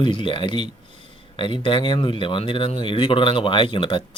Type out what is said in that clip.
ഇല്ല, അരിയും തേങ്ങയൊന്നും ഇല്ല. വന്നിരുന്നങ്ങ് എഴുതി കൊടുക്കണം, അങ്ങ് വായിക്കണം. ടച്ച്.